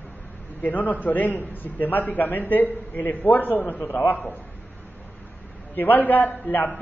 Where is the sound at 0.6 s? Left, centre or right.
Left.